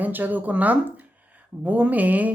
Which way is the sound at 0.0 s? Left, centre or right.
Right.